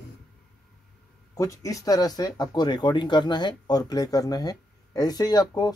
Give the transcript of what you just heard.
कुछ इस तरह से आपको रिकॉर्डिंग करना है और प्ले करना है। ऐसे ही आपको।